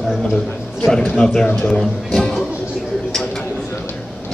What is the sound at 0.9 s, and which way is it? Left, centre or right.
A man's voice, centre.